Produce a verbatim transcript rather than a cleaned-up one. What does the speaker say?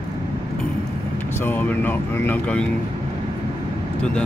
So we're now, we're now going to the